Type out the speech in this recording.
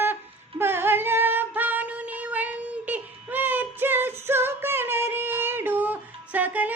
బాలభానుని వంటి వర్చస్సు కలరేడు సకల.